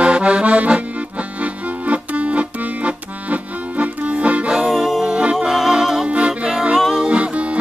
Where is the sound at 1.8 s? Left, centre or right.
Right.